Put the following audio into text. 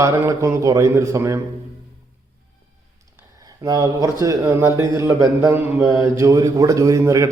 ഭാരങ്ങളൊക്കെ ഒന്ന് കുറയുന്നൊരു സമയം. കുറച്ച് നല്ല രീതിയിലുള്ള ബന്ധം, കൂടെ ജോലി ചെയ്യുന്നവരൊക്കെ.